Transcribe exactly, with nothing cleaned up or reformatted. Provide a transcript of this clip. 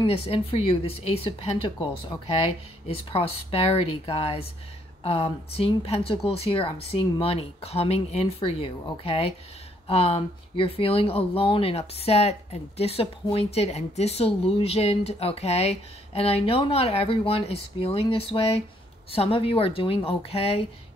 This in for you, this Ace of Pentacles, okay, is prosperity, guys. Um, seeing pentacles here, I'm seeing money coming in for you, okay? Um, you're feeling alone and upset and disappointed and disillusioned, okay? And I know not everyone is feeling this way. Some of you are doing okay.